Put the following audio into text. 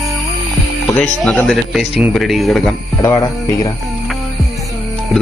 അപ്പോൾ ഗൈസ്, നമുക്ക് എന്തായാലും ടേസ്റ്റിംഗ് പരിപാടി കിടക്കാം. എടാ വാടാ, കഴിക്കടാ.